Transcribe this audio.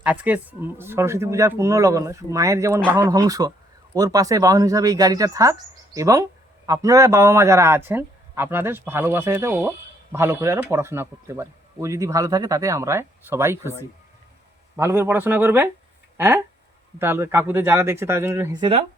আজকে সরস্বতী পূজার পূর্ণ লগন, মায়ের যেমন বাহন হংস, ওর পাশে বাহন হিসাবে এই গাড়িটা থাক, এবং আপনারা বাবা মা যারা আছেন আপনাদের ভালোবাসা যাতে ও ভালো করে আরও পড়াশোনা করতে পারে। ও যদি ভালো থাকে তাতে আমরা সবাই খুশি। ভালো করে পড়াশোনা করবে, হ্যাঁ। তাহলে কাকুদের যারা দেখছে তার জন্য একটু হেসে দাও।